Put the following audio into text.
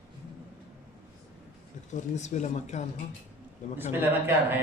دكتور، بالنسبة لمكانها. بالنسبة لمكانها.